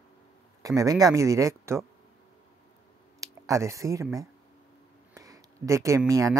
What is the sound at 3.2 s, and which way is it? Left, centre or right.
Speech, centre.